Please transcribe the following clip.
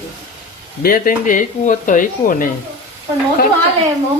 2-3 દી એકવું હોત તો એકવું નહીં. પણ નહોતું હાલે એમ.